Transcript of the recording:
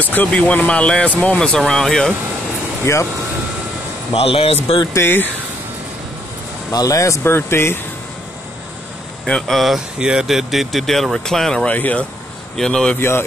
This could be one of my last moments around here. Yep. My last birthday. My last birthday. And yeah, they did a recliner right here. You know, if y'all.